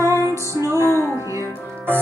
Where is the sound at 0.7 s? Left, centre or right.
Left.